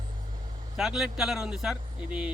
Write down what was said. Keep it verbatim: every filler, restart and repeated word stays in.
Chocolate colour ఉంది sir ఇది.